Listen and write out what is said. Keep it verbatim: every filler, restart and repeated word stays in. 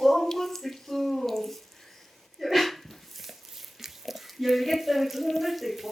한 번씩 좀 열개 때문에 좀 힘들 때 있고.